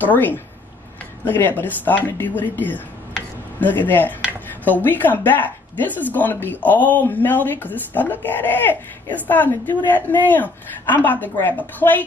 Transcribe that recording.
3. Look at that, but it's starting to do what it do. Look at that. So we come back, this is going to be all melted because it's, look at it. It's starting to do that now. I'm about to grab a plate.